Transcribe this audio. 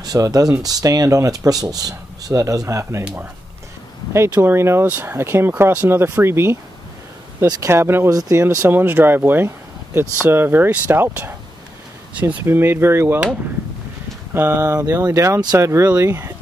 So it doesn't stand on its bristles, so that doesn't happen anymore. Hey Toolerinos, I came across another freebie. This cabinet was at the end of someone's driveway. It's very stout. Seems to be made very well. The only downside really